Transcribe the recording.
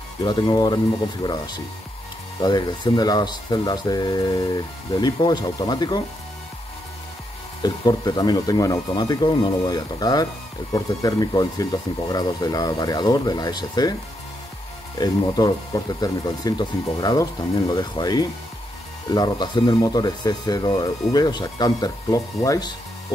Yo la tengo ahora mismo configurada así. La dirección de las celdas del LiPo es automático. El corte también lo tengo en automático, no lo voy a tocar. El corte térmico en 105 grados del variador, de la SC. El motor corte térmico en 105 grados, también lo dejo ahí. La rotación del motor es CC2V, o sea, counterclockwise.